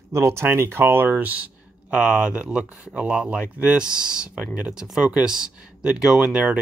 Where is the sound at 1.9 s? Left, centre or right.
Centre.